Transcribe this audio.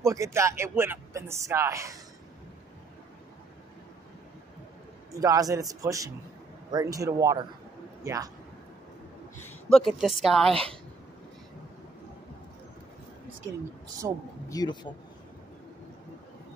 Look at that. It went up in the sky. You guys, and it's pushing right into the water. Yeah. Look at this guy. It's getting so beautiful.